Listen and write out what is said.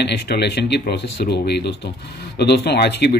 Installation की process शुरू हो गई दोस्तों। तो दोस्तों आज की